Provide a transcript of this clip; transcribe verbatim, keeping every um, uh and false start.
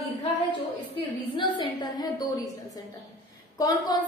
दीर्घा है जो, इसके रीजनल सेंटर है, दो रीजनल सेंटर है। कौन कौन?